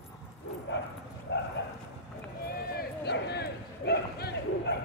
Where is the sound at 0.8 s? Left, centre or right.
Left.